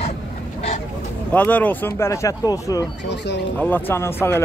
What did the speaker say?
Bazar olsun, bərəkətli olsun. Çox sağ ol. Allah canını sağ eləsin.